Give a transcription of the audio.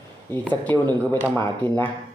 อีก skill หนึ่งคือไปทำหมากินนะ